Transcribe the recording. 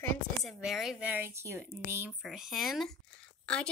Prince is a very, very cute name for him. I